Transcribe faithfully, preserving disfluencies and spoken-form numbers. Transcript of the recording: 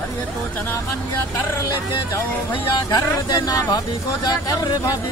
ये तो चना बन गया तर लेके जाओ भैया घर, देना भाभी को जाकर भाभी।